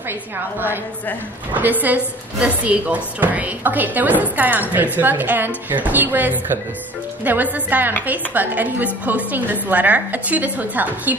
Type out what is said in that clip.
Crazier online. What is it? This is the seagull story. Okay, there was this guy on Facebook and he was... Here, cut this. There was this guy on Facebook and he was posting this letter to this hotel. He